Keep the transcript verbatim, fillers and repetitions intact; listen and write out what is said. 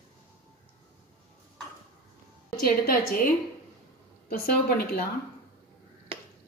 வச்சு எடுத்தாச்சு. இப்போ சர்வ் பண்ணிக்கலாம்.